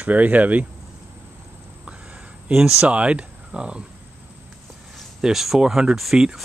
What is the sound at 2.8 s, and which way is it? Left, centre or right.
Speech, right.